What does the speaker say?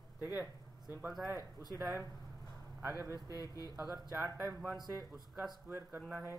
ठीक है, सिंपल सा है। उसी टाइम आगे भेजते हैं कि अगर 4 टाइम 1 से उसका स्क्वायर करना है।